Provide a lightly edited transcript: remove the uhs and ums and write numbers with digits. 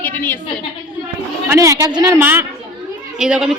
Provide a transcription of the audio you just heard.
কেটে নিয়ে এসছে। মানে এক একজনের মা এইরকমই।